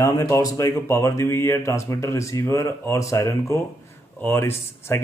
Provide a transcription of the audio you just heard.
हमने power supply को power दी हुई है ट्रांसमीटर, रिसीवर और सायरन को, और इस सेकंड।